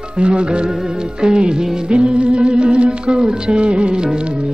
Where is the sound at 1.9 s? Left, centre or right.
Right.